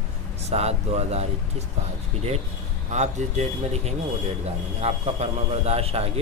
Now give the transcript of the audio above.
7/2021। तो आज की डेट आप जिस डेट में लिखेंगे वो डेट डालेंगे। आपका फर्माबरदार शागिर्द।